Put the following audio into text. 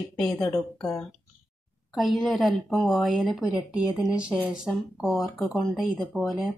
ചെയ്തെടുക്കുക. കയ്യിലൊരല്പം ഓയിൽ പുരട്ടിയതിന് ശേഷം കോർക്ക് കൊണ്ട് ഇതുപോലെ.